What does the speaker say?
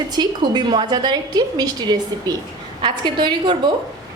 খুবই মজাদার একটি মিষ্টি রেসিপি আজকে তৈরি করব।